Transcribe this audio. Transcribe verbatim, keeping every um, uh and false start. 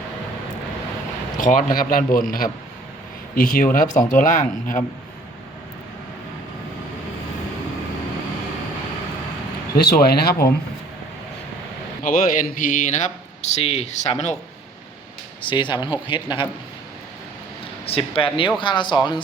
Cross นะครับด้านบนนะครับ EQ นะครับสองตัวล่างนะครับ สวยๆนะครับผม Power NP นะครับ C สามหก C สามหก H นะครับ สิบแปด นิ้วข้างละสองถึง